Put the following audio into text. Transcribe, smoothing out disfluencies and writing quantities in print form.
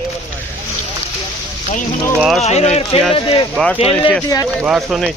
1286, 1286, 1200.